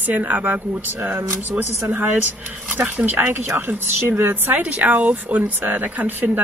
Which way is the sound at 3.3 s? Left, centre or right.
Right.